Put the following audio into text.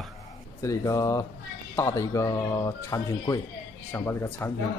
这里一个大的一个产品柜，想把这个产品。